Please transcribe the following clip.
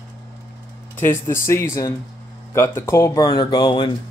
Tis the season. Got the coal burner going.